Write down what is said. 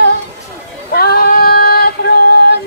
Patron.